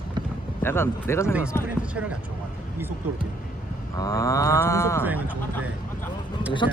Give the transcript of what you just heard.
약간 내가 생각. 근데 이 스프린트 체력이 안 좋은 것 같아. 이 속도로 뛰는 게. 아. 정속 주행은 좋은데. 이거.